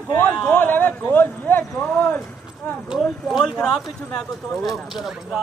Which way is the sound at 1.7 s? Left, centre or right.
Centre.